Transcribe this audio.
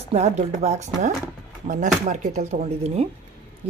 ದೊಡ್ಡ ಬಾಕ್ಸ್ನ ಮನ್ನಾಸ್ ಮಾರ್ಕೆಟಲ್ಲಿ ತೊಗೊಂಡಿದ್ದೀನಿ.